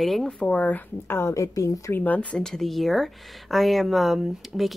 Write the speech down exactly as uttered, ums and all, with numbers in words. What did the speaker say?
For um, it being three months into the year. I am um, making